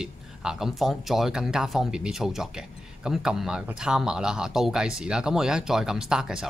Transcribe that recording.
嚇，咁再更加方便啲操作嘅。咁撳埋個 timer 啦嚇，倒計時啦。咁我而家再撳 start 嘅時候。